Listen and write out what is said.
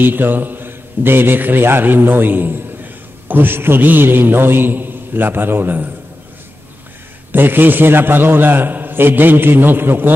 Deve creare in noi, custodire in noi la parola. Perché se la parola è dentro il nostro cuore,